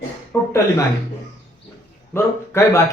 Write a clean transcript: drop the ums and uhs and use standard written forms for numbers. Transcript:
Totally માહિતી, બરોબર? કઈ બાકી.